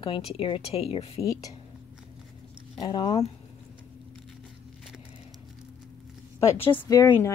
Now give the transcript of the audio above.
Going to irritate your feet at all, but just very